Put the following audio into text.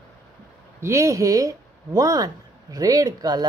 ये है 1 red colour.